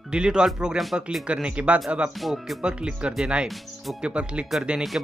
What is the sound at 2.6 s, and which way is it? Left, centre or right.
Speech, right.